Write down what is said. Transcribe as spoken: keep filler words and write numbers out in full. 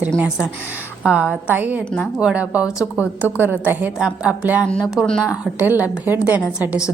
असा ताई आहेत ना, वडापावचं कौतुक करत आहेत. आप आपल्या अन्नपूर्णा हॉटेलला भेट देण्यासाठी सुद्धा.